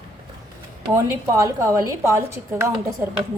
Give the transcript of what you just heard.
Only పాలు కావాలి, పాలు చిక్కగా ఉంటే సరిపోతుంది.